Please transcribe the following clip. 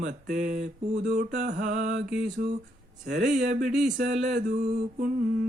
ಮತ್ತೆ ಪೂದೋಟ ಹಾಕಿಸು, ಸೆರೆಯ ಬಿಡಿಸಲದು ಪುಣ್ಯ.